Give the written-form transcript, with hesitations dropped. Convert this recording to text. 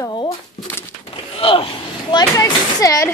So, like I said,